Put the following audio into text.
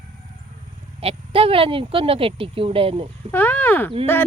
എത്ര ഇവിടെ നിനക്കൊന്ന് കെട്ടിക്കൂടെന്ന്. ആ.